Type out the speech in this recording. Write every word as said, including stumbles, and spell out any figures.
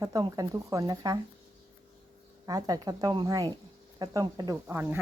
ข้าวต้มกันทุกคนนะคะ ป้าจัดข้าวต้มให้ข้าวต้มกระดูกอ่อนให้